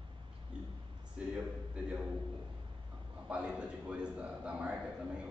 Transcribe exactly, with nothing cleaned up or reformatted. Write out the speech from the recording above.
E seria, teria o, a paleta de cores da, da marca também.